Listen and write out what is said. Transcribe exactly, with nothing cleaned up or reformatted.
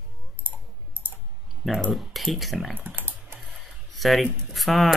No, take the magma. thirty-five.